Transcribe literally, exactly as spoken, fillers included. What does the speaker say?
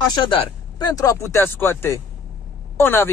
Așadar, pentru a putea scoate o navigație